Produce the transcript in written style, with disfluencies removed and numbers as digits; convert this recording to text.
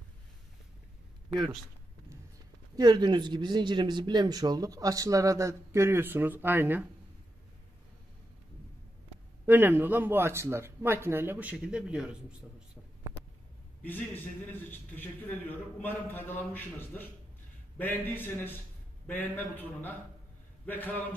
Gördüğünüz gibi zincirimizi bilemiş olduk. Açılara da görüyorsunuz aynı. Önemli olan bu açılar. Makineyle bu şekilde biliyoruz Mustafa Usta. Bizi izlediğiniz için teşekkür ediyorum. Umarım faydalanmışsınızdır. Beğendiyseniz beğenme butonuna ve kanalımıza